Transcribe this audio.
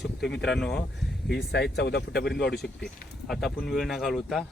शकतो मित्रांनो, ही साईज 14 फुटापर्यंत वाढू शकते. आता आपण वेळ न घालवता.